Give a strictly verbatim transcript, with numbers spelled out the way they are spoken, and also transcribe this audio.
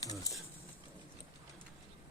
Evet.